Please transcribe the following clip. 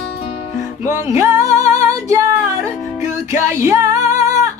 Mengejar kekayaan.